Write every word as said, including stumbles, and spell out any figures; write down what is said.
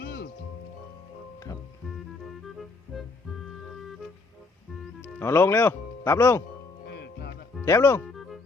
ครับ นอนลงเร็วหลับลง เจ็บลง.